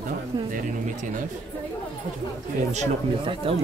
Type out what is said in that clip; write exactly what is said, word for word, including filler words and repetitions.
دايرينو ميتين ألف، فيه مشلوق من تحت.